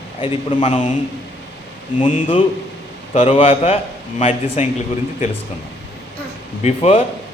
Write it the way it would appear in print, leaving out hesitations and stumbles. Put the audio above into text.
అది ఇప్పుడు మనం ముందు, తరువాత, మధ్య సంఖ్యల గురించి తెలుసుకుందాం. బిఫోర్.